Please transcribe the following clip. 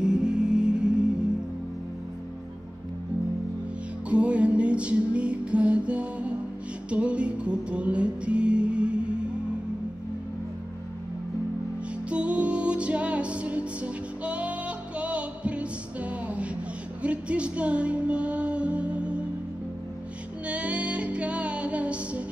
Koja neće nikada toliko boleti. Tuđa srca oko prsta vrtiš danima. Nekada se